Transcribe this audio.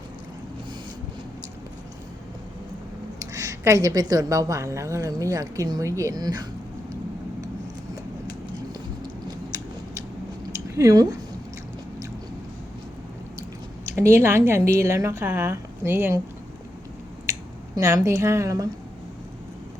ใกล้จะไปตรวจเบาหวานแล้วก็เลยไม่อยากกินมื้อเย็น หิว อันนี้ล้างอย่างดีแล้วนะคะอันนี้ยัง น้ำที่5แล้วมั้ง